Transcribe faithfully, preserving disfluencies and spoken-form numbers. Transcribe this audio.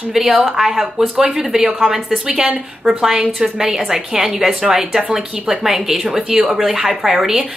Video. I have was going through the video comments this weekend, replying to as many as I can. You guys know I definitely keep like my engagement with you a really high priority.